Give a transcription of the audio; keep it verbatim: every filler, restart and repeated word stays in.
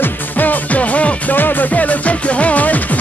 Hop the hop, now I'm gonna take you high.